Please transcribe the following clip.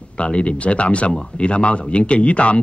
但係你哋唔使擔心喎，你睇貓頭鷹幾淡。